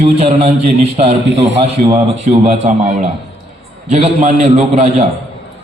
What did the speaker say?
शिवचरणांचे निष्ठा अर्पितो हा शिवबाचा मावळा. जगतमान्य लोकराजा.